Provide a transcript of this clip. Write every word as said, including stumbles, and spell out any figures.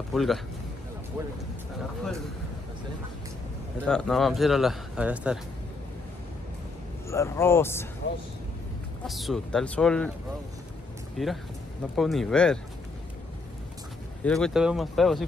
Pulga. No, vamos a ir a la... Allá está. La rosa. Asu, está el sol. Mira, no puedo ni ver. Mira, güey, te veo más feo así.